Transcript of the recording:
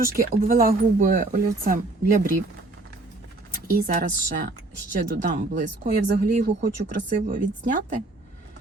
Трошки обвела губи олівцем для брів. І зараз ще додам блиску. Я взагалі його хочу красиво відзняти.